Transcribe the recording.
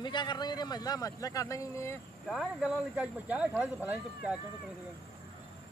क्या कर रहे हैं रे? मछला मछला काटना ही नहीं है। क्या गला क्या क्या खड़ा तो भलाई तो क्या क्या करेंगे।